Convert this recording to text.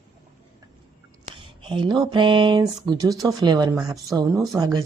Hello friends, Gujju ફ્લેવરમાં આપ સૌનું સ્વાગત.